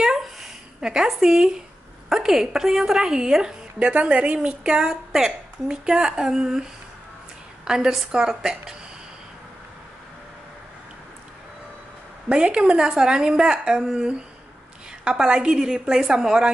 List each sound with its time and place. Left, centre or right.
0.0 s a sound: centre
2.0 s a woman's voice: centre
3.8 s a woman's voice: right; by 8.7 s centre
12.3 s a woman's voice: centre
15.0 s a woman's voice: centre